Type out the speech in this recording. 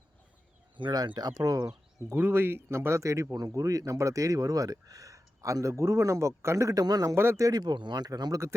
என்னடான்ட்டு. அப்புறம் குருவை நம்ம தான் தேடி போகணும். குரு நம்மளை தேடி வருவார். அந்த குருவை நம்ம கண்டுக்கிட்டோம்னா நம்ம தான் தேடி போகணும். வாண்டடாக நம்மளுக்கு.